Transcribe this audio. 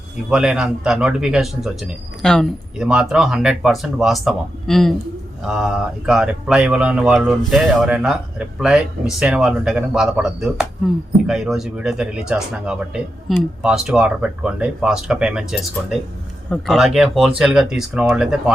ఇవ్వలేనంత notifications వచ్చినాయి. ఇది మాత్రం 100% వాస్తవం. ఇక రిప్లై ఇవ్వలేని వాళ్ళు ఉంటే, ఎవరైనా రిప్లై మిస్ అయిన వాళ్ళు ఉంటే కనుక బాధపడద్దు. ఇక ఈరోజు వీడియో అయితే రిలీజ్ చేస్తున్నాం కాబట్టి ఫాస్ట్గా ఆర్డర్ పెట్టుకోండి, ఫాస్ట్గా పేమెంట్ చేసుకోండి. అలాగే హోల్సేల్గా తీసుకున్న వాళ్ళైతే.